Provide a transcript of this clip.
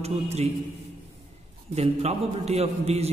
2, 3. Then probability of B is